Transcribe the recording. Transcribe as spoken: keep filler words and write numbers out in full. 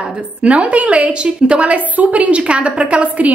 Não tem leite, então ela é super indicada para aquelas crianças